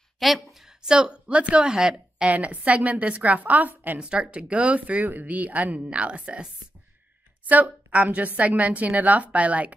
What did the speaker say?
Okay, so let's go ahead and segment this graph off and start to go through the analysis. So I'm just segmenting it off by like